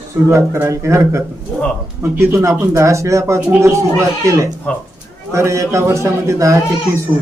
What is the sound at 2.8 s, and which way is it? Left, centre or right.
Speech, right.